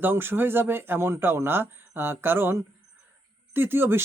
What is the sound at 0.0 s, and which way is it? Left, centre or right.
A man's voice, right.